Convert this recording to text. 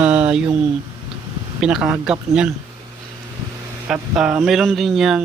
Yung pinaka-gap niyan. At mayroon din niyang